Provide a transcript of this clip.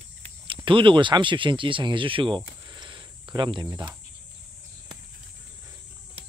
두둑을 30cm 이상 해주시고 그러면 됩니다.